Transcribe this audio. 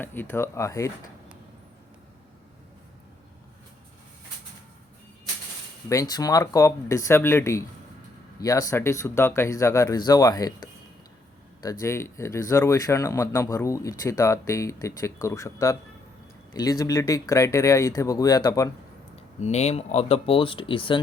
इथं आहेत. Benchmark of disability यासाठी सुद्धा काही जागा रिझर्व आहेत, तर जे रिझर्वेशनमधनं भरू इच्छितात ते ते चेक करू शकतात. एलिजिबिलिटी क्रायटेरिया इथे बघूयात आपण. Name of the post.